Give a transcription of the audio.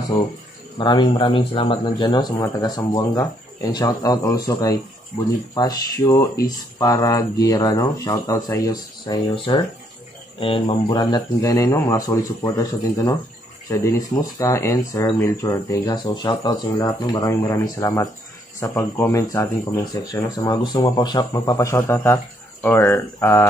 So maraming maraming salamat na dyan, no, sa mga taga Zamboanga. And shout out also kay Bonifacio Isparaguera, no. Shout out sa iyo, sir. And Mamburanat Tingganay, no, mga solid supporters natin to, no. Sir Dennis Musca and Sir Melchor Ortega. So shout out sa inyo lahat, no. Maraming maraming salamat sa pag-comment sa ating comment section, no. Sa mga gustong magpapa-shoutout ha, or